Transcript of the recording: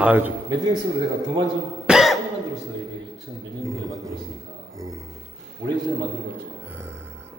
아주 매드윙스로 내가 더 처음 만들었어요. 이게 2000 몇 년도에 만들었으니까. 오래전에 만들었죠.